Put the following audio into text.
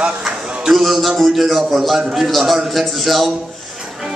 Do a little number we did off our Live at Deep in the Heart of Texas album.